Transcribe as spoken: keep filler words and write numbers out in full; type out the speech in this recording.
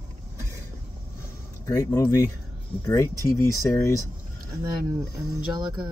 Great movie, great T V series. And then Angelica.